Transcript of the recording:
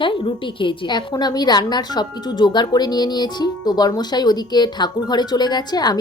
রুটি খেয়েছে। এখন আমি রান্নার সব কিছু জোগাড় করে নিয়ে নিয়েছি। তো বরমশাই ওদিকে ঠাকুর ঘরে চলে গেছে, আমি